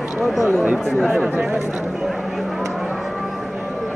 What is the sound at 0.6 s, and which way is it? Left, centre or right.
Speech, right.